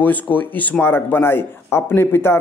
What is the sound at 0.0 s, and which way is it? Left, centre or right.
Speech, left.